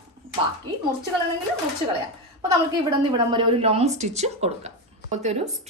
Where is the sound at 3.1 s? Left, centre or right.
Centre.